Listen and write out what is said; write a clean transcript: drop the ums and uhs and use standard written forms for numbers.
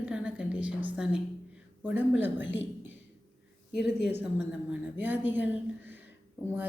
Conditions தானே. உடம்புல வலி, இருதய சம்பந்தமான வியாதிகள்.